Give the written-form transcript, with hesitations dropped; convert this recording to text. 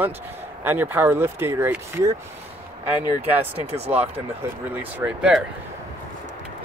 And your power lift gate right here, and your gas tank is locked and the hood release right there.